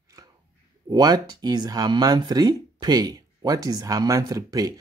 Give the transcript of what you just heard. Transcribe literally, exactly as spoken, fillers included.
What is her monthly pay? What is her monthly pay?